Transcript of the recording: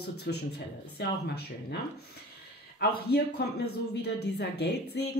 Zwischenfälle. Ist ja auch mal schön, ne? Auch hier kommt mir so wieder dieser Geldsegen.